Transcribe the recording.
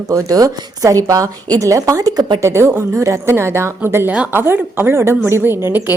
போது சரிப்பா, இதுல பாதிக்கப்பட்டது ஒண்ணு ரத்னா தான், முதல்ல அவளோட முடிவு என்னன்னு.